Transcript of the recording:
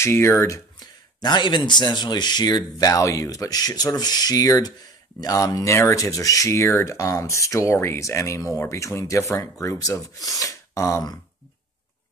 Shared, not even essentially shared values, but sort of shared narratives or shared stories anymore between different groups of